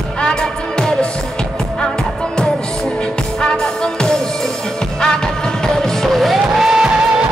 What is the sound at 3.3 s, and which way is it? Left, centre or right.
Music, centre.